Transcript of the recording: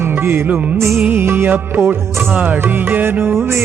എങ്കിലും നീയപ്പോൾ അടിയനു.